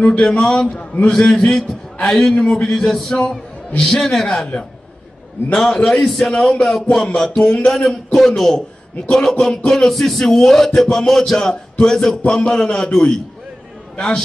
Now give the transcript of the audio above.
Nous demande, nous invite à une mobilisation générale. Na rais anaomba ya kwamba tuungane mkono mkono kwa mkono, sisi wote pamoja tuweze kupambana na adui. Dans